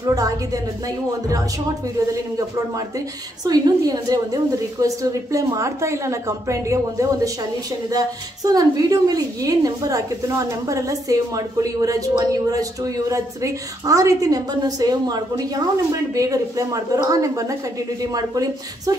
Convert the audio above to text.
Upload ಆಗಿದೆ ಅನ್ನೋದನ್ನ ಈ ಒಂದು ಶಾರ್ಟ್ ವಿಡಿಯೋದಲ್ಲಿ ನಿಮಗೆ ಅಪ್ಲೋಡ್ ಮಾಡ್ತೀನಿ. ಸೊ ಇನ್ನೊಂದು ಏನಂದರೆ, ಒಂದೇ ಒಂದು ರಿಕ್ವೆಸ್ಟ್, ರಿಪ್ಲೈ ಮಾಡ್ತಾ ಇಲ್ಲ ನನ್ನ ಕಂಪ್ಲೇಂಟ್ಗೆ ಒಂದೇ ಒಂದು ಸೊಲ್ಯೂಷನ್ ಇದೆ. ಸೊ ನಾನು ವಿಡಿಯೋ ಮೇಲೆ ಏನು ನಂಬರ್ ಹಾಕಿರ್ತೀನೋ ಆ ನಂಬರೆಲ್ಲ ಸೇವ್ ಮಾಡ್ಕೊಳ್ಳಿ. ಯುವರಾಜ್ 1, ಯುವರಾಜ್ 2, ಯುವರಾಜ್ 3 ಆ ರೀತಿ ನಂಬರ್ನ ಸೇವ್ ಮಾಡ್ಕೊಂಡು ಯಾವ ನಂಬರ್ ಬೇಗ ರಿಪ್ಲೈ ಮಾಡ್ತಾರೋ ಆ ನಂಬರ್ನ ಕಂಟಿನ್ಯೂಟಿ ಮಾಡ್ಕೊಳ್ಳಿ. ಸೊ